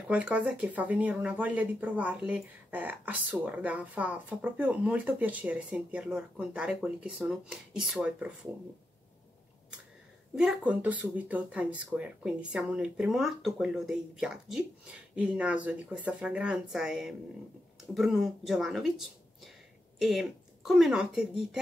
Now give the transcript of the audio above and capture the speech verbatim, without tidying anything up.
Qualcosa che fa venire una voglia di provarle eh, assurda, fa, fa proprio molto piacere sentirlo raccontare quelli che sono i suoi profumi. Vi racconto subito Times Square, quindi siamo nel primo atto, quello dei viaggi. Il naso di questa fragranza è Bruno Jovanovic e come note di